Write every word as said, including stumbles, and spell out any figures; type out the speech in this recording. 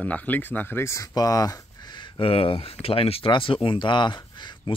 Nach links, nach rechts war äh, kleine Straße und da muss